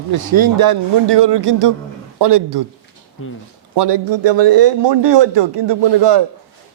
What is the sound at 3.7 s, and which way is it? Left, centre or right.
A man's voice, right.